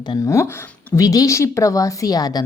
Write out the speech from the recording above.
ವಿದೇಶಿ ಪ್ರವಾಸಿಯಾದ.